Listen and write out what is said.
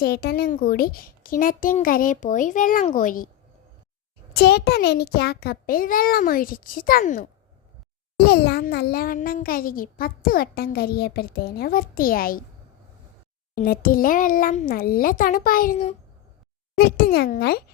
ചേട്ടനും കൂടി കിണറ്റിൻകരയിൽ പോയി വെള്ളം കോരി. ചേട്ടൻ എനിക്ക് ആ കപ്പിൽ വെള്ളമൊഴിച്ചു തന്നു. കല്ലെല്ലാം നല്ലവണ്ണം കഴുകി 10 വട്ടം കഴുകിയപ്പോഴത്തേന് വൃത്തിയായി. കിണറ്റിലെ വെള്ളം നല്ല തണുപ്പായിരുന്നു. എന്നിട്ട് ഞങ്ങൾ